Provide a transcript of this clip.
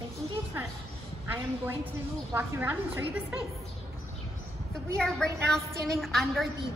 Engagement. I am going to walk you around and show you the space. So we are right now standing under the